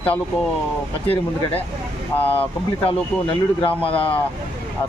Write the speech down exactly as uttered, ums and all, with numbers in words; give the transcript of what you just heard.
ತಾಲೂಕು ಕಚೇರಿ ಮುಂದ್ಗಡೆ, ಆ, ಕಂಪ್ಲಿ ತಾಲೂಕು ನಲ್ಲುಡಿ ಗ್ರಾಮದ ಆ,